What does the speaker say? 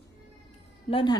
Lên hành.